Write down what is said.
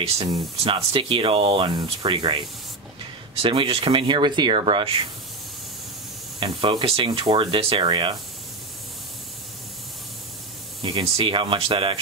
And it's not sticky at all, and it's pretty great. So then we just come in here with the airbrush and focusing toward this area. You can see how much that